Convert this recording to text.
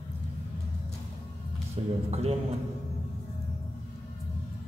Суем в клеммы.